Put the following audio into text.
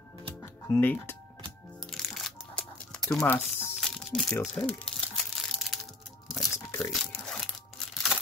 Nate. Tomas. This one feels heavy. Might just be crazy.